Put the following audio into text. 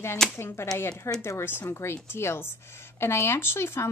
Anything, but I had heard there were some great deals. And I actually found